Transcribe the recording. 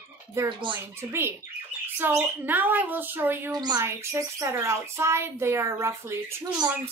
they're going to be. So now I will show you my chicks that are outside. They are roughly 2 months.